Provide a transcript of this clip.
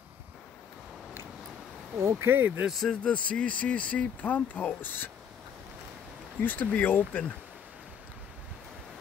Okay, this is the CCC pump house. Used to be open.